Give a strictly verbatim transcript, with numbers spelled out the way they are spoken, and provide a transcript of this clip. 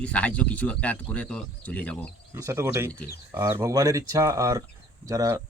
সাহায্য কিছু একটা করে তো চলে যাব। সে তো বটেই। আর ভগবানের ইচ্ছা আর যারা।